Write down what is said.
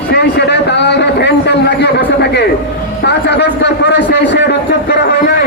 সেই শেডে দালালরা fan tan লাগিয়ে বসে থাকে। 5 আগস্টের পরে সেই শেড উচ্ছেদ করা হয় নাই।